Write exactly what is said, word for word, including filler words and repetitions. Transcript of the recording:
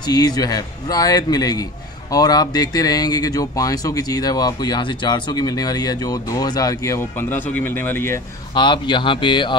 चीज़ जो है रियायत मिलेगी। और आप देखते रहेंगे कि जो पाँच सौ की चीज़ है वो आपको यहाँ से चार सौ की मिलने वाली है, जो दो हज़ार की है वो पंद्रह सौ की मिलने वाली है। आप यहाँ पे।